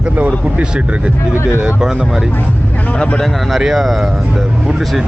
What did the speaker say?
பக்கத்தில் ஒரு குட்டி ஸ்ட்ரீட் இருக்குது, இதுக்கு குழந்த மாதிரி. ஆனால் பட் அங்கே நிறையா அந்த ஃபுட்டு ஸ்ட்ரீட்.